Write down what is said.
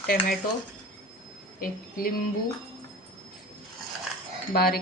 Tomato, एक लिंबू बारीक.